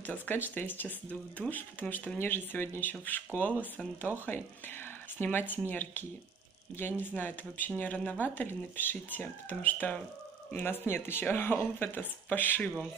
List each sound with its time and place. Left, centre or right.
0.0 s speech: left
5.2 s speech: left